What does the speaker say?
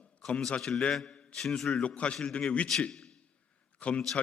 검사실 내 진술 녹화실 등의 위치, 검찰.